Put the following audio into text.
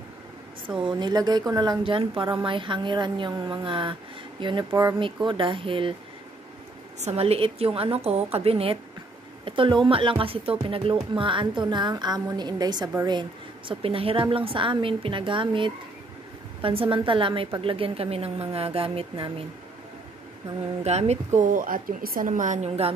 So, nilagay ko na lang dyan para may hangiran yung mga uniforme ko dahil sa maliit yung ano ko, cabinet. Ito luma lang kasi to, pinaglumaan to ng amo ni Inday sa Bahrain. So, pinahiram lang sa amin, pinagamit. Pansamantala, may paglagyan kami ng mga gamit namin. Ng gamit ko at yung isa naman, yung gamit.